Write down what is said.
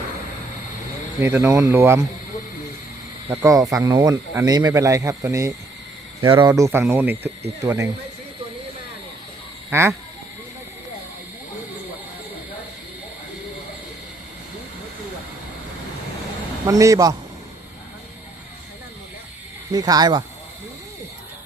นี่ตัวโน้นรวม แล้วก็ฝั่งโน้น อันนี้ไม่เป็นไรครับตัวนี้ เดี๋ยวรอดูฝั่งโน้นอีกตัวหนึ่ง ฮะ มันมีบ่ มีขายบ่